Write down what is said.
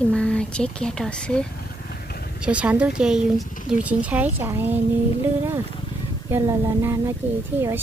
Mà chế kia trò sư cho chán tôi chế dù chính cháy chạy như lư đó giờ là na nó chỉ thì ở.